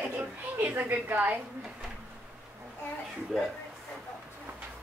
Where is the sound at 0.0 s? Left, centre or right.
Right.